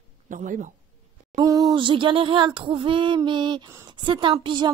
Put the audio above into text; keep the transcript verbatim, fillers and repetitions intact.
Normalement. Bon, j'ai galéré à le trouver, mais c'est un pyjama.